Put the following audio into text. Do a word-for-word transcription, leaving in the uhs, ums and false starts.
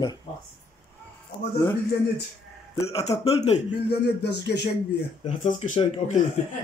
Aber das will der nicht. Ach, das Bild nicht? Will der nicht, das Geschenk mir. Ja, das Geschenk, okay.